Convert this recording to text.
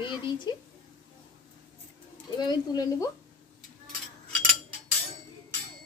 দিয়ে দিয়েছি। এবার আমি তুলে নেব।